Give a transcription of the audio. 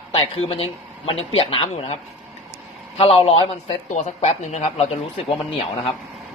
แต่คือมันยังเปียกน้ำอยู่นะครับ ถ้าเรารอให้มันเซ็ตตัวสักแป๊บหนึ่งนะครับ เราจะรู้สึกว่ามันเหนียวนะครับ